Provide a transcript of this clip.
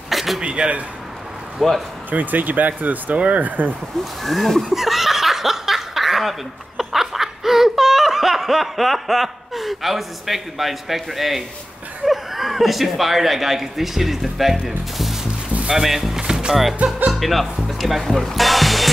Soupy, you got to. What? Can we take you back to the store? What happened? I was inspected by Inspector A. You should fire that guy because this shit is defective. All right, man. All right. Enough. Let's get back to work.